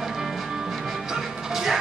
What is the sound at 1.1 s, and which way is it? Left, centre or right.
Music, centre.